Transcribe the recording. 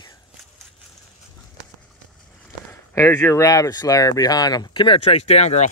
There's your rabbit slayer behind him. Come here, Trace, down, girl.